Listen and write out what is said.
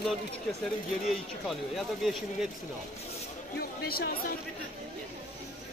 Bundan 3 keserim, geriye 2 kalıyor. Ya da 5'inin hepsini al. Yok, 5 alsam.